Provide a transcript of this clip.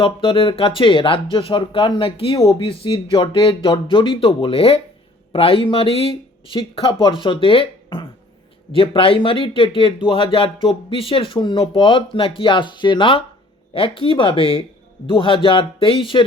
দপ্তরের কাছে রাজ্য সরকার নাকি ওবিসির জটে জর্জরিত বলে প্রাইমারি শিক্ষা পর্ষদে যে প্রাইমারি টেটের 2024-এর শূন্য পদ নাকি আসছে না, একইভাবে 2023-এর।